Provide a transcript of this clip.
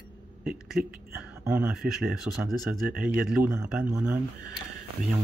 Et clic, on affiche le F70, ça veut dire, hey, il y a de l'eau dans la panne, mon homme. Viens.